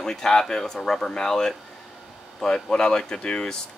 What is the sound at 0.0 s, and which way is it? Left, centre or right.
Speech, centre.